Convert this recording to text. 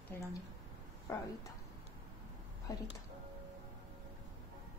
Te Rangi. Wharauita. Parita.